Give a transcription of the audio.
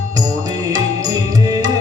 অনেক দিনে।